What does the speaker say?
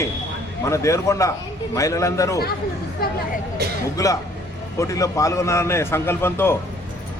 మన దేవరకొండ మహిళలందరూ ముగ్గుల పోటీలో పాల్గొనాలనే సంకల్పంతో.